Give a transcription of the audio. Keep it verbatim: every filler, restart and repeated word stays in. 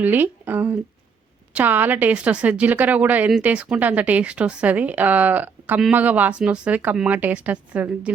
చాలా టేస్ట్ వస్తుంది. జీలకర్ర కూడా ఎంత వేసుకుంటే అంత టేస్ట్ వస్తుంది. కమ్మగా వాసన వస్తుంది, కమ్మగా టేస్ట్ వస్తుంది.